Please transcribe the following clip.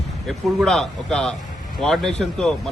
ఎప్పుడు కూడా ఒక కోఆర్డినేషన్తో.